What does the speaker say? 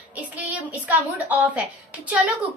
इसलिए इसका mood off है। तो चलो।